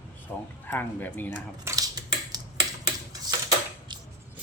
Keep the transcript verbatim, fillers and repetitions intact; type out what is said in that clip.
สองทางแบบนี้นะครับ